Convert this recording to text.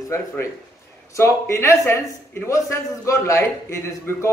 Very free. So in essence, in what sense is God light? It is because